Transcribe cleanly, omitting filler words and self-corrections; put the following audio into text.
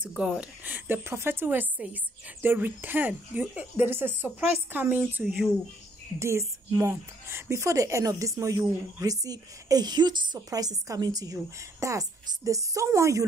To God. The prophetic word says, the return, there is a surprise coming to you this month. Before the end of this month, you receive a huge surprise is coming to you. That's the someone you